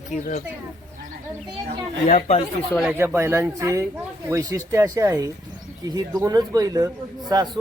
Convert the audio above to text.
या पालखी सोहळ्याच्या बैलांचे वैशिष्ट्य असे आहे की ही दोनच बैल सासू.